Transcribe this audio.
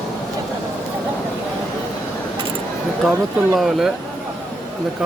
இது காபத்துல்லாவில் இந்த.